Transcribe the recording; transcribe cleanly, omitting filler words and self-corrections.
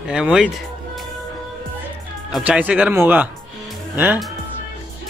मोहित, अब चाय से गर्म होगा हैं?